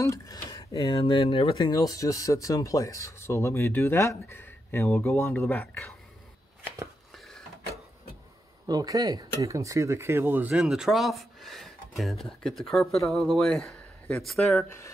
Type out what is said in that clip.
And then everything else just sits in place. So let me do that and we'll go on to the back. Okay, you can see the cable is in the trough, and get the carpet out of the way. It's there.